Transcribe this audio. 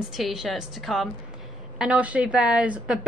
T-shirts to come. And obviously there's the